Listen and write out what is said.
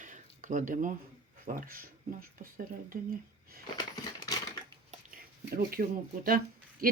Кладемо фарш наш посередині. Руки в муку, так?